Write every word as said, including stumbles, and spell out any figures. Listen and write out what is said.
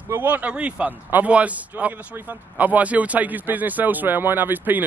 We want a refund. Otherwise, do you want, do you want to give us a refund? Otherwise, he'll take his business elsewhere and won't have his penis.